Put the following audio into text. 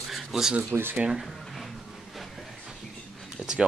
Listen to the police scanner. It's going.